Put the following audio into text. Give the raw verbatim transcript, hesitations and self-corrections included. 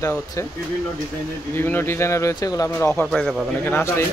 দেওয়া হচ্ছে। বিভিন্ন ডিজাইনের বিভিন্ন ডিজাইনের রয়েছে, এগুলো আপনারা অফার প্রাইসে পাবেন এখানে আসলেই।